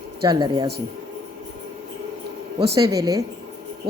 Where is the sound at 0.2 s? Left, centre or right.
Centre.